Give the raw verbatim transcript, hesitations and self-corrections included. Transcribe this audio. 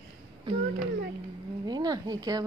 ना ये क्या।